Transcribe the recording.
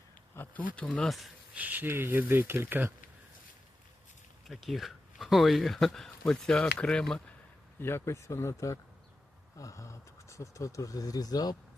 А тут у нас ще є декілька таких. Ой, оця окрема. Якось вона так. Ага, тут хтось уже зрізав.